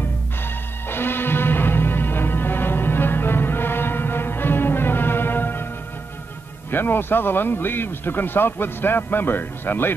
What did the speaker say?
General Sutherland leaves to consult with staff members and later.